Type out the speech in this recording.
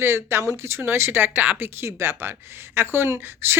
তেমন কিছু নয়, সেটা একটা আপেক্ষিক ব্যাপার। এখন।